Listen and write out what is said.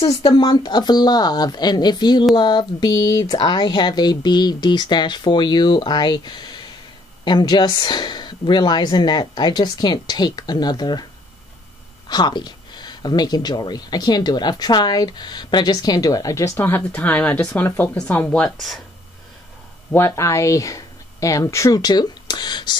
This is the month of love, and if you love beads, I have a bead destash for you. I am just realizing that I just can't take another hobby of making jewelry. I can't do it. I've tried, but I just can't do it. I just don't have the time. I just want to focus on what I am true to.